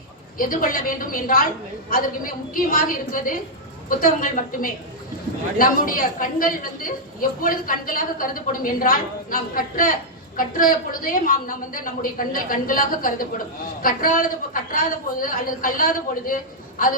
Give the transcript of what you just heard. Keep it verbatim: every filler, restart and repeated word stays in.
எதிர்கொள்ள வேண்டும் என்றால் அதற்கு மிக முக்கியமாக இருப்பது புத்தகங்கள் மட்டுமே. நம்முடைய கண்கள் வந்து எப்பொழுது கண்களாக கருதப்படும் என்றால், நாம் கற்ற கற்ற பொழுதே நாம் நாம் வந்து நம்முடைய கண்கள் கண்களாக கருதப்படும். கற்றாத கற்றாத பொழுது அல்லது கல்லாத பொழுது அது.